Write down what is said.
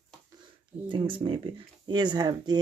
Things maybe. Here's have the